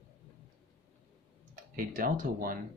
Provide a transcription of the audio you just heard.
A delta 1